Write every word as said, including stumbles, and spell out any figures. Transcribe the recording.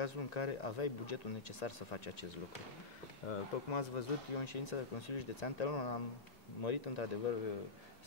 Cazul în care aveai bugetul necesar să faci acest lucru. După cum ați văzut, eu în ședința de Consiliul Județean Teleorman am mărit într-adevăr.